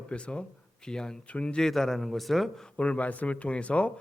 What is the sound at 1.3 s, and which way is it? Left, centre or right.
Speech, left.